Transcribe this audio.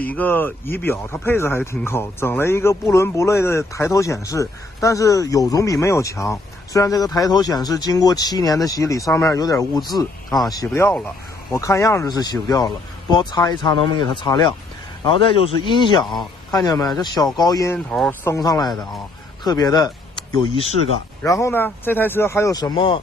一个仪表，它配置还是挺高，整了一个不伦不类的抬头显示，但是有总比没有强。虽然这个抬头显示经过7年的洗礼，上面有点污渍啊，洗不掉了。我看样子是洗不掉了，不知道擦一擦能不能给它擦亮。然后再就是音响，看见没？这小高音头升上来的啊，特别的有仪式感。然后呢，这台车还有什么？